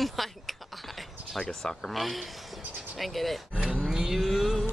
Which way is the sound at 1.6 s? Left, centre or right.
Centre.